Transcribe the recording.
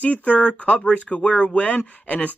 63rd Cup Race career win and his